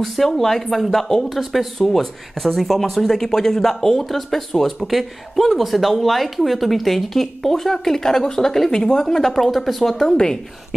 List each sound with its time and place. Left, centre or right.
0.0 s speech: centre
10.1 s speech: centre